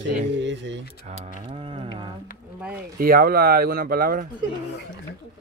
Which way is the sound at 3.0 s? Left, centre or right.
Right.